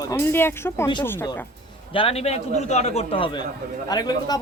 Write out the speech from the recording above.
Only 150 টাকা। যারা নেবেন একটু দ্রুত অর্ডার করতে হবে। আর এগুলো কিন্তু।